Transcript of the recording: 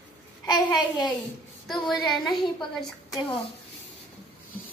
हे हे हे, तुम मुझे नहीं पकड़ सकते हो।